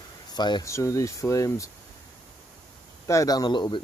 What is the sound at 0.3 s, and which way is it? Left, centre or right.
Speech, centre.